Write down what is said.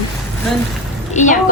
อีหยัง